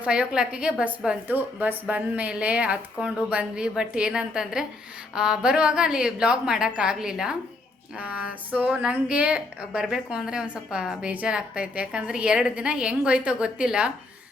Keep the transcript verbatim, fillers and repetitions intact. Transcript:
Five ಓ ಕ್ಲಾಕಿಗೆ bus ಬಂತು. Bus ಬಂದ ಮೇಲೆ ಹತ್ಕೊಂಡು ಬಂದ್ವಿ. ಬಟ್ ಏನಂತಂದರೆ, ಬರುವಾಗ ಅಲ್ಲಿ ವ್ಲಾಗ್ ಮಾಡೋಕ್ಕಾಗಲಿಲ್ಲ. ಸೊ ನನಗೆ ಬರಬೇಕು ಅಂದರೆ ಒಂದು ಸ್ವಲ್ಪ ಬೇಜಾರಾಗ್ತೈತೆ, ಯಾಕಂದರೆ ಎರಡು ದಿನ ಹೆಂಗೋಯ್ತೋ ಗೊತ್ತಿಲ್ಲ.